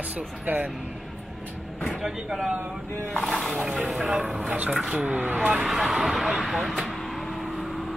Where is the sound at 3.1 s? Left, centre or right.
Centre.